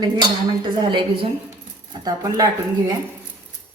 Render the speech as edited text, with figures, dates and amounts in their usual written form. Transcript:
हे 10 मिनिटं झाले भिजून, आता आपण लाटून घेऊया.